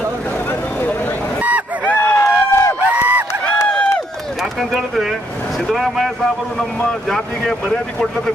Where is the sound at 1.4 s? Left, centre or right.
Right.